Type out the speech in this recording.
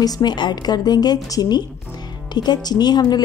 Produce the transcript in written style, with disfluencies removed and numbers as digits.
इसमें ऐड कर देंगे चीनी, ठीक है। चीनी हमने।